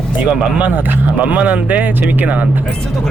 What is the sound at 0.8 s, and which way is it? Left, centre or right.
Speech, right.